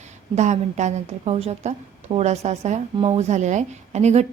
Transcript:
10 मिनिटानंतर पाहू शकता थोडासा असा मऊ झालेला आहे आणि घट्ट.